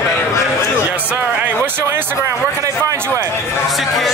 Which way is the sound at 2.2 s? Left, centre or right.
Right.